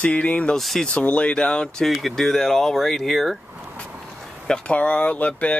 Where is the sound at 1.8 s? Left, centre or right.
Centre.